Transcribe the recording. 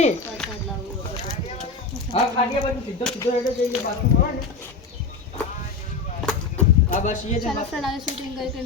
હા, ખાટિયા બાજુ સીધો સીધો હેડો જઈએ, બાથરૂમ આવે ને. હા, બસ એ જ. ચાલો ફ્રેન્ડ, આજે શૂટિંગ કરી.